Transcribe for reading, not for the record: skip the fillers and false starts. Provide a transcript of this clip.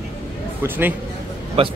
कुछ नहीं, बस।